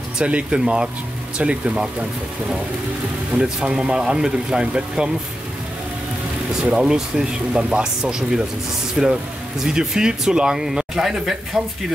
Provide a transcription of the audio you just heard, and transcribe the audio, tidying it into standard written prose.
Zerlegt den Markt. Zerlegt den Markt einfach, genau. Und jetzt fangen wir mal an mit dem kleinen Wettkampf. Das wird auch lustig und dann war es auch schon wieder. Sonst ist es wieder das Video viel zu lang. Ne? Kleine Wettkampf geht.